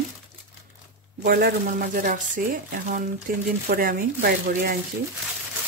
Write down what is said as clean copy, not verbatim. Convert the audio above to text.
Boiler রুমর মাঝে রাখছি। এখন 3 দিন পরে আমি বাইর করিয়া আনছি।